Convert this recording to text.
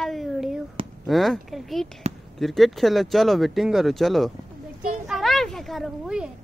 हैं? Cricket. Cricket खेलो, चलो batting करो, चलो। बैटिंग आराम से करो मुझे।